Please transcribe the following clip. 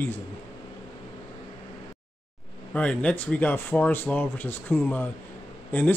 Reason. All right, next we got Forest Law versus Kuma. And this